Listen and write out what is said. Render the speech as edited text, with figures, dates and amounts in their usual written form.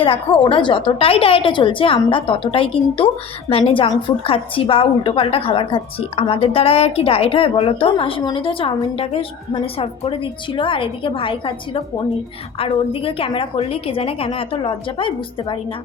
দেখো ওরা যতটাই ডায়েটে চলছে, আমরা ততটাই কিন্তু মানে জাঙ্ক ফুড খাচ্ছি বা উল্টোপাল্টা খাবার খাচ্ছি। আমাদের দ্বারা আর কি ডায়েট হয় বলো তো? মাসিমণি তো চাউমিনটাকে মানে সার্ভ করে দিচ্ছিলো, আর এদিকে ভাই খাচ্ছিল পনির। আর ওর দিকে ক্যামেরা করলেই কে জানে কেন এত লজ্জা পায় বুঝতে পারি না।